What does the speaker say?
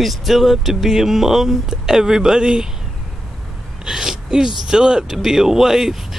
You still have to be a mom to everybody. You still have to be a wife.